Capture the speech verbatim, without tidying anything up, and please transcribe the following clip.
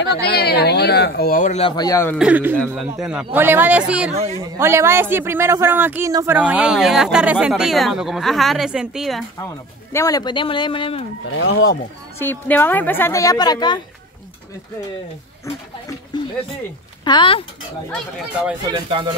O ahora, o ahora le ha fallado el, la, la antena. O le va a decir, o le va a decir, primero fueron aquí, no fueron allá y llega hasta resentida. Ajá, resentida. Vámonos, pues. Démosle, pues, démosle, démosle, démosle. Para allá abajo vamos. Sí, le vamos a empezar de allá para acá. Este. Bessie. Ah. La Jocelyn estaba insolentando.